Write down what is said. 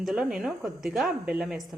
ఇందులో నేను కొద్దిగా బెల్లం వేస్తున్నాను.